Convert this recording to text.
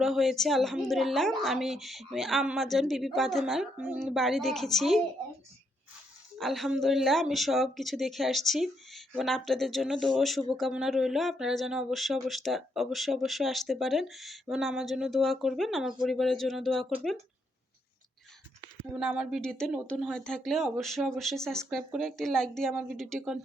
হয়েছে আলহামদুলিল্লাহ। আমি আম্মাজান বিবি ফাতেমার বাড়ি দেখেছি। আলহামদুলিল্লাহ, আমি সব কিছু দেখে আসছি এবং আপনাদের জন্য দোয়া শুভকামনা রইল। আপনারা যেন অবশ্যই অবশ্যই অবশ্যই অবশ্যই আসতে পারেন এবং আমার জন্য দোয়া করবেন, আমার পরিবারের জন্য দোয়া করবেন। এবং আমার ভিডিওতে নতুন হয়ে থাকলে অবশ্যই অবশ্যই সাবস্ক্রাইব করে একটি লাইক দিয়ে আমার ভিডিওটি।